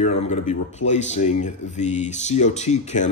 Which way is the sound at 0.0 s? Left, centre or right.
Centre.